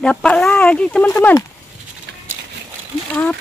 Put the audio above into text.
Dapat lagi teman-teman. Apa?